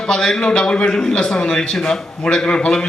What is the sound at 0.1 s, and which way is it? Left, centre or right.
A man's voice, centre.